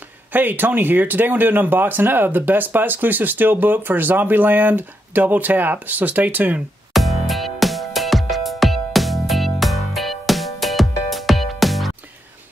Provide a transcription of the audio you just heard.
Hey, Tony here. Today I'm going to do an unboxing of the Best Buy exclusive steelbook for Zombieland Double Tap, so stay tuned.